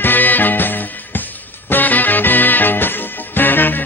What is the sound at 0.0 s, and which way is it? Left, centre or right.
Music, left.